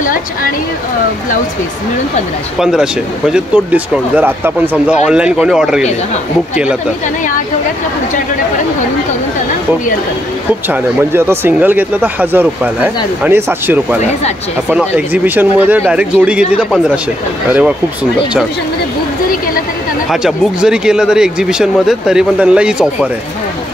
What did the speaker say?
Clutch आणि blouse piece मिळून 1500. 1500 म्हणजे तो डिस्काउंट जर आता पण समजा ऑनलाईन कोणी ऑर्डर केली, बुक केलं तर. मी त्यांना या आठवड्यात किंवा पुढच्या आठवड्यापर्यंत घरून करून त्यांना कुरिअर करते. खूप छान आहे. म्हणजे आता सिंगल घेतलं तर 1000 रुपयाला आहे 1000 रुपये. आणि 700 रुपयाला आहे. हे 700 आपण single. एक्झिबिशनमध्ये डायरेक्ट जोडी घेतली तर 1500. अरे वा, खूप सुंदर, छान. एक्झिबिशनमध्ये बुक जरी केलं तरी त्यांना अच्छा, बुक जरी केलं तरी एक्झिबिशनमध्ये तरी पण त्यांना हीच ऑफर आहे. हो.